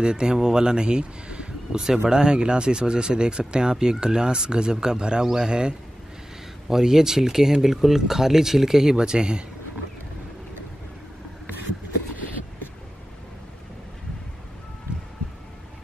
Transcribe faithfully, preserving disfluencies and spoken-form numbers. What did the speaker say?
देते हैं वो वाला नहीं, उससे बड़ा है गिलास, इस वजह से देख सकते हैं आप ये गिलास गजब का भरा हुआ है। और ये छिलके हैं, बिल्कुल खाली छिलके ही बचे हैं।